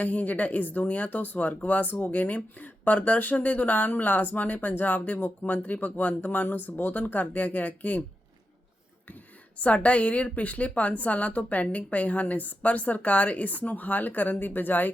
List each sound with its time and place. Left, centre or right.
0.0 s speech: left
9.6 s a woman's voice: left